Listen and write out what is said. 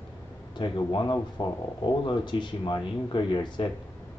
Take a 1 level 4 or older TG Money in graveyard set.